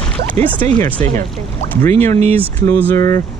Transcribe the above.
Hey, stay here, stay here. Bring your knees closer.